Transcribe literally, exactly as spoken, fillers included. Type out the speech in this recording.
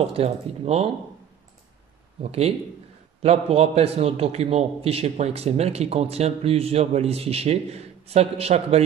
Importer rapidement. Ok. Là, pour rappel, c'est notre document fichier point X M L qui contient plusieurs balises fichiers. Chaque, chaque balise